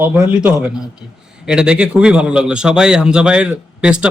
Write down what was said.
অবহেলিত হবে না আর কি। এটা দেখে খুবই ভালো লাগলো। সবাই হামজা ভাইয়ের পেজটা।